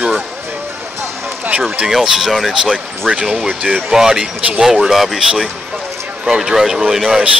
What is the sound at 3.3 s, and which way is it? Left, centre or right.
Speech, right.